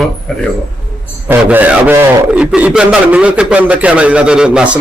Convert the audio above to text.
അറിയുള്ളൂ. ഓക്കെ, അപ്പോ ഇപ്പൊ എന്താണ് നിങ്ങൾക്ക് ഇപ്പൊ എന്തൊക്കെയാണ് ഇതിനകത്തൊരു നഷ്ടം?